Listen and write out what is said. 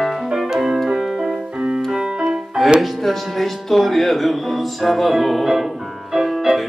Esta es la historia de un sábado.